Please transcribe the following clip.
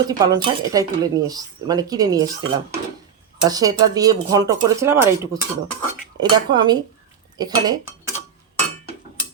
পালং শাক এটাই তুলে নিয়ে মানে কিনে নিয়ে এসেছিলাম। তা সেটা দিয়ে ঘন্ট করেছিলাম আর এইটুকু ছিল। এই দেখো আমি এখানে।